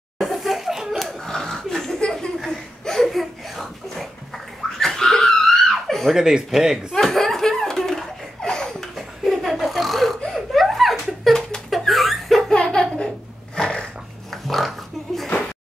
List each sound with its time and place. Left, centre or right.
0.2 s laughter: centre
2.8 s a sound: centre
6.1 s speech: centre
6.9 s laughter: centre
8.9 s laughter: centre
12.5 s a sound: centre
13.6 s dog: centre
14.3 s pig: centre